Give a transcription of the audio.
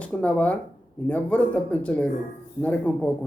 చేసుకున్నావా, నిన్నెవ్వరూ తప్పించలేరు నరకం పోకుండా.